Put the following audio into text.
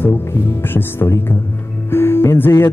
Stołki przy stolikach. Między